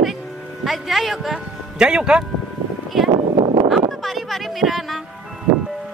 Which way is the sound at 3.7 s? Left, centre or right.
Centre.